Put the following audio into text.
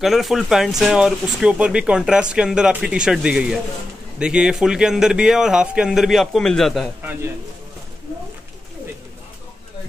Colourful pants हैं और उसके ऊपर भी कॉन्ट्रास्ट के अंदर आपकी टी शर्ट दी गई है। देखिए ये फुल के अंदर भी है और हाफ के अंदर भी आपको मिल जाता है। हाँ जी, हाँ जी।